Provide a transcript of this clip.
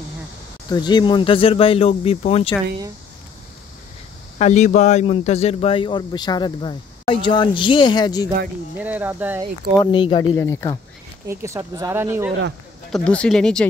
तो जी मुंतज़िर भाई लोग भी पहुंच आए हैं, अली भाई, मुंतज़िर भाई और बशारत भाई। भाई जान ये है जी गाड़ी। मेरा इरादा है एक और नई गाड़ी लेने का, एक के साथ गुजारा नहीं हो रहा तो दूसरी लेनी चाहिए।